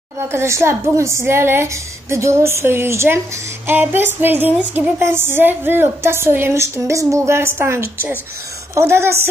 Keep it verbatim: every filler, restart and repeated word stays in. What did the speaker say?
Arkadaşlar, bugün sizlerle bir doğru söyleyeceğim. Ee, biz bildiğiniz gibi ben size vlogda söylemiştim. Biz Bulgaristan'a gideceğiz. Orada da.